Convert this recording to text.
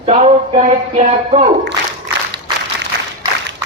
Scout guide clap go.